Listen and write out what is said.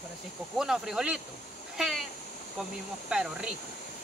Francisco Cuno, frijolito. Comimos pero rico.